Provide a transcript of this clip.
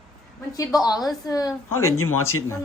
มันคิดบ่ออกซื่อ เฮาเล่นอยู่หมอชิตน่ะ